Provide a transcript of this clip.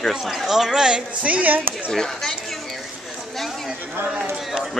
Christmas. All right. See ya. See ya. Thank you. Thank you.